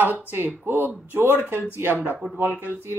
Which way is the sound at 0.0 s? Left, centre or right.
Right.